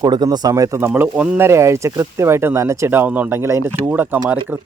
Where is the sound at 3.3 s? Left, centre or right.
Right.